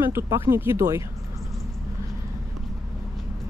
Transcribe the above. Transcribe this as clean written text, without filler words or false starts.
Тут пахнет едой.